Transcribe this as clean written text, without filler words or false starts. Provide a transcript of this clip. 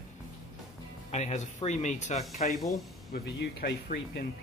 And it has a 3 meter cable with a UK 3-pin